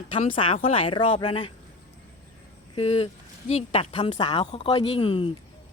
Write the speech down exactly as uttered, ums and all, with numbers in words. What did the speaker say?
ทำสาวเขาหลายรอบแล้วนะ คือยิ่งตัดทำสาวเขาก็ยิ่ง